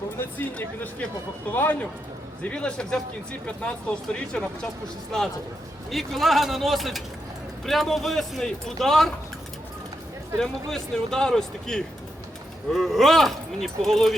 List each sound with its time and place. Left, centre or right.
0.2 s speech: left
5.9 s speech: centre
10.4 s speech: centre